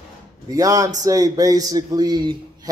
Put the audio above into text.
Beyoncé basically